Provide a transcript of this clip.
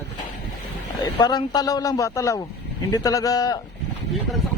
Eh, parang talaw lang ba? Talaw. Hindi talaga. Yung talaga sa